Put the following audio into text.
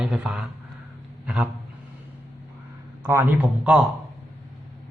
ไฟฟ้า นะครับ ก็อันนี้ผมก็